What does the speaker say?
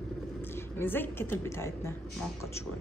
يعني زي ال kettle بتاعتنا، معقد شوية.